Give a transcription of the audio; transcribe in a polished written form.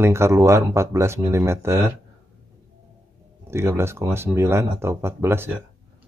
Lingkar luar 14 mm, 13,9 atau 14 ya.